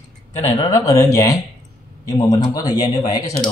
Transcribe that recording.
Cái này nó rất là đơn giản, nhưng mà mình không có thời gian để vẽ cái sơ đồ.